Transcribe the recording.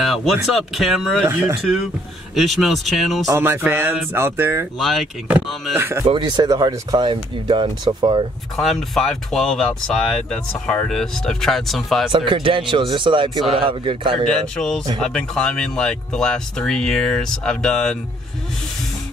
Now, what's up, camera, YouTube, Ishmael's channel? All my fans out there. Like and comment. What would you say the hardest climb you've done so far? I've climbed 512 outside. That's the hardest. I've tried some 513. Some credentials, just so that people know have a good climbing. Credentials. I've been climbing like the last 3 years. I've done